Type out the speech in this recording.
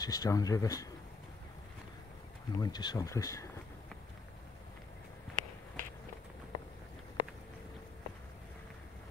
This is Stones Rivers and the winter solstice.